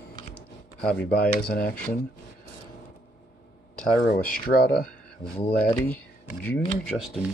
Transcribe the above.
Javy Baez in action. Thairo Estrada, Vladdy Jr., Justin